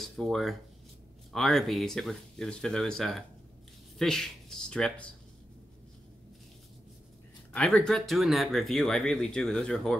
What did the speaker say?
For Arby's, it was for those fish strips. I regret doing that review. I really do. Those are horrible.